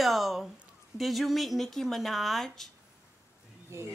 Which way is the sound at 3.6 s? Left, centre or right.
Right.